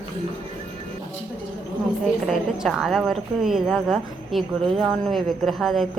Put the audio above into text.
ఇంకా ఇక్కడైతే చాలా వరకు ఇలాగా ఈ గుడిలో ఉన్న విగ్రహాలు అయితే.